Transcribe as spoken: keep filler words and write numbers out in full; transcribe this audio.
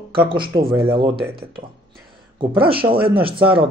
како што велело детето. Го прашал еднаш царот.